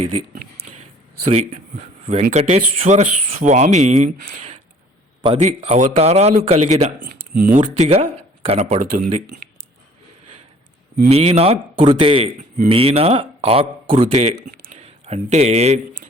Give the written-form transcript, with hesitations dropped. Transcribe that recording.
ఇది శ్రీ వెంకటేశ్వర స్వామి 10 అవతారాలు కలిగిన మూర్తిగా కనపడుతుంది. మీనాకృతే, మీనా ఆకృతే అంటే.